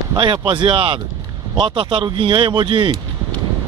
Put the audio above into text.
Aí, rapaziada. Ó a tartaruguinha aí, Modinho.